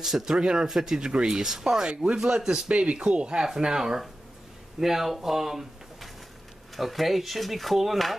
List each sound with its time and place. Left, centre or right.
0.0 s speech: centre
2.7 s speech: right
3.4 s speech: centre